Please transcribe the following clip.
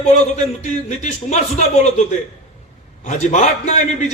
बोलत होते, नितीश कुमार सुद्धा बोलत होते, अजिबात नाही, मी.